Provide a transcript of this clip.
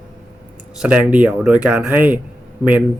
แสดงเดี่ยวโดยการให้ main